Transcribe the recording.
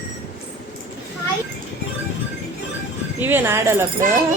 ఇవేనా ఆడాలి అప్పుడు?